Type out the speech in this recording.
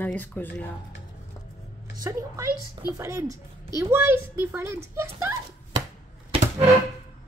Discussió. Són iguals, diferents. Iguals, diferents. Ja està.